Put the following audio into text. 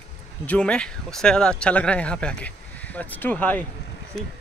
जू में, उससे ज़्यादा अच्छा लग रहा है यहाँ पे आके। It's too high, see.